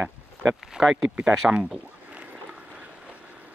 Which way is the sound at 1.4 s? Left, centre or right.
Centre.